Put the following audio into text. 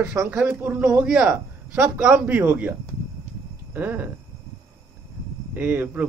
संख्या भी पूर्ण हो गया, सब काम भी हो गया। ये प्रभु।